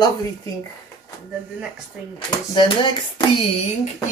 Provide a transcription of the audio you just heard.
Lovely thing. And then the next thing is... The next thing.